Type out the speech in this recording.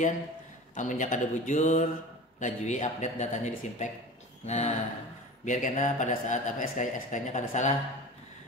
Amunnya kada bujur, lajui update datanya di Simpeg. Nah, biar kena pada saat apa SK-nya kada salah.